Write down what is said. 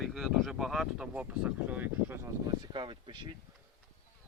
Їх дуже багато, там в описах все, якщо щось вас буде цікавить, пишіть.